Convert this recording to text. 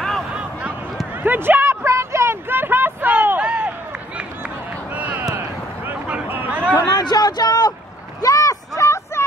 Good job, Brendan. Good hustle. Come on, JoJo. Yes, Joseph.